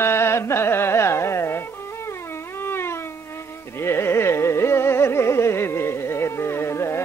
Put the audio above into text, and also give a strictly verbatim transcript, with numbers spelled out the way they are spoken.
ನ ರೇ ರೇ ರೇ.